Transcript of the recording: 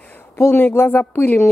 Полные глаза пыли мне.